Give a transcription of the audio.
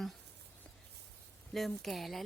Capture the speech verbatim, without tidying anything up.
เริ่มแก่แล้ว